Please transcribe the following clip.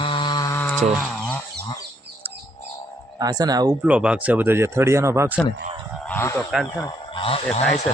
જો આ છે ને, આ ઉપલો ભાગ છે બધો, જે થળિયાનો ભાગ છે ને, એ તો કાલ છે ને એક આઈસે.